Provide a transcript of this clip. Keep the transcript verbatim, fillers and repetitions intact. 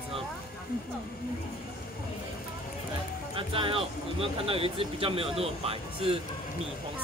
哦。那再哦，有没有看到有一只比较没有那么白，是米黄？